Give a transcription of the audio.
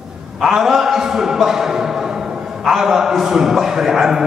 عرائس البحر، عرائس البحر.